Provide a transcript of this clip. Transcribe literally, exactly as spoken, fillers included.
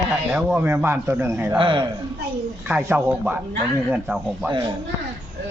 แล้วว่าแม่บ้านตัวหนึ่งให้เรา เออ ค่ายเช่าหกบาทบ่มีเงินเช่าหกบาท เออ